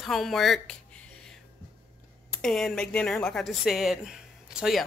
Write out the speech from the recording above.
Homework and make dinner, like I just said.